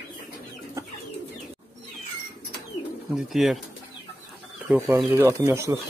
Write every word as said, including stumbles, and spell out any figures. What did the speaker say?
İndi digər toyuqlarımıza da atım yaşıllıqdan.